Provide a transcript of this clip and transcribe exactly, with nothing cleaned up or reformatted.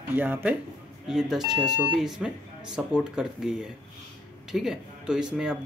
यहाँ पे ये दस छः सौ भी इसमें सपोर्ट कर गई है, ठीक है। तो इसमें आप।